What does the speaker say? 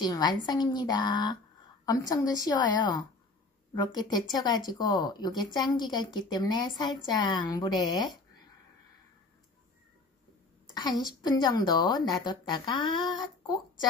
완성입니다. 엄청도 쉬워요. 이렇게 데쳐가지고 요게 짠기가 있기 때문에 살짝 물에 한 10분 정도 놔뒀다가 꼭.